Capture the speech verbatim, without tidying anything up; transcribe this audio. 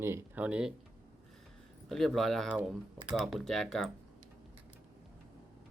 นี่เท่านี้ ก็เรียบร้อยแล้วครับผมประกอบกุญแจกลับ